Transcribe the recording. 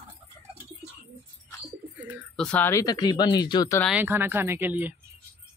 तो सारे तकरीबन नीचे उतर आए हैं खाना खाने के लिए।